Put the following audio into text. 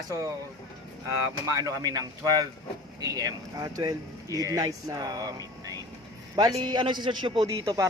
So, mumaano kami ng 12 a.m. 12 midnight na. Oo, midnight. Bali, ano si-search nyo po dito para